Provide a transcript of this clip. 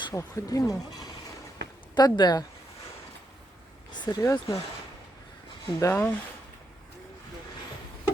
Що, ходімо? Та де? Серйозно? Да.